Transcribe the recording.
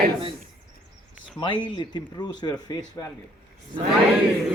Smile, it improves your face value.